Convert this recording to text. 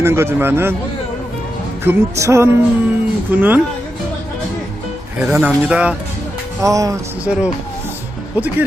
있는 거지만은 금천구는 대단합니다. 아, 진짜로 어떻게.